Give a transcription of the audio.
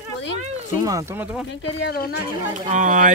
Toma, toma, toma. ¿Quién quería donar? Ay.